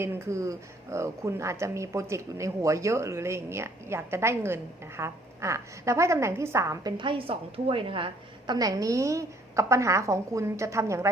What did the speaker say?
คือคุณอาจจะมีโปรเจกต์อยู่ในหัวเยอะหรืออะไรอย่างเงี้ยอยากจะได้เงินนะคะอ่ะแล้วไพ่ตำแหน่งที่ 3 เป็นไพ่สองถ้วยนะคะตำแหน่งนี้กับปัญหาของคุณจะทำอย่างไร